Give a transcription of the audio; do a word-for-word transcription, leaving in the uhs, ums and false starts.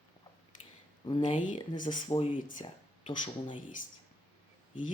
В неї не засвоюється то, що вона їсть. Її.